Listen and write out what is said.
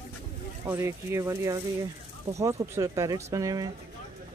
और एक ये वाली आ गई है, बहुत खूबसूरत पैरेट्स बने हुए हैं।